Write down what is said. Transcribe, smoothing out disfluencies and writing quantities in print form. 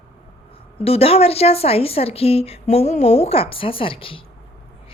दुधावरच्या साईसारखी, मऊ मऊ कापसासारखी.